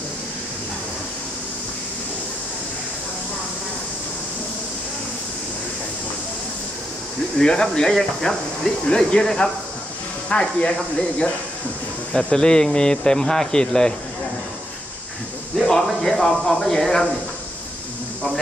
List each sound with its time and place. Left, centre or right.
7.3 s speech: centre
15.5 s speech: centre